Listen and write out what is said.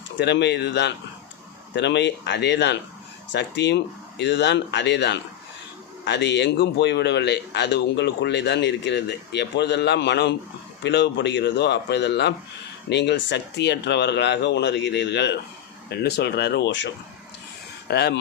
திறமை இதுதான், திறமை அதேதான், சக்தியும் இதுதான், அதேதான். அது எங்கும் போய்விடவில்லை, அது உங்களுக்குள்ளே தான் இருக்கிறது. எப்பொழுதெல்லாம் மனம் பிளவுபடுகிறதோ அப்பொழுதெல்லாம் நீங்கள் சக்தியற்றவர்களாக உணர்கிறீர்கள் என்று சொல்கிறாரு ஓஷோ. அதாவது.